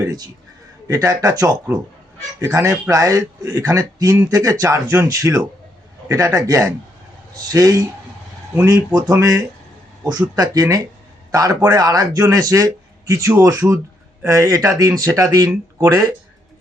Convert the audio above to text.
পেরেছি। এটা একটা চক্র। এখানে 3 থেকে 4 জন ছিল। এটা একটা গ্যাং। সেই উনি প্রথমে ওষুধটা কেনে, তারপরে আরেকজন এসে কিছু ওষুধ এটা দিন সেটা দিন করে।